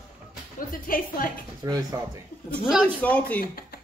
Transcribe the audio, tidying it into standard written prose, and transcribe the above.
What's it taste like? It's really salty. It's really salty.